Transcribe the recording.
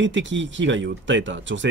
的被害を訴えた女性。